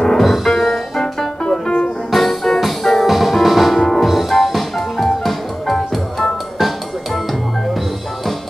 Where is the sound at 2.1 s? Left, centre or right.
Centre.